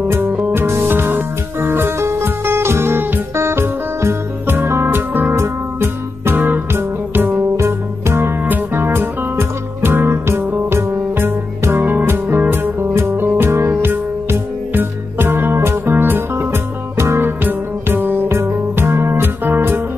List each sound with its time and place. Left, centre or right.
0.3 s music: right
0.6 s music: right
5.3 s music: right
17.4 s music: right